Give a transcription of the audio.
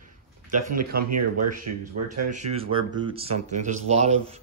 Definitely come here, wear shoes, wear tennis shoes, wear boots, something. There's a lot of